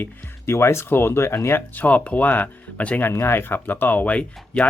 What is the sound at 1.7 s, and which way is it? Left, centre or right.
Speech, left.